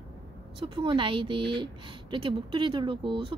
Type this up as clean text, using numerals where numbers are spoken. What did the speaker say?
소풍 온 아이들 이렇게 목도리 두르고.